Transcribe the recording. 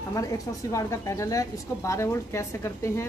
हमारा 180 वाट का पैनल है, इसको 12 वोल्ट कैसे करते हैं।